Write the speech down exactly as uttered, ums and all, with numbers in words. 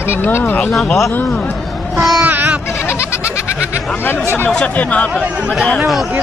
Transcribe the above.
الله. عبد الله. عامله لهم سندوتشات إيه النهارده؟ المدام.